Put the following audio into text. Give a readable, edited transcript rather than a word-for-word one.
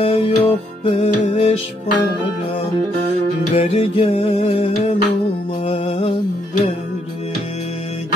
Yok beş param, beri gel oğlan beri.